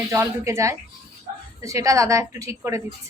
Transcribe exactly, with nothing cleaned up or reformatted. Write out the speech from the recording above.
জল ঢুকে যায়, তো সেটা দাদা একটু ঠিক করে দিচ্ছে।